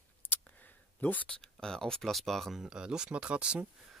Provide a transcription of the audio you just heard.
aufblasbaren Luftmatratzen.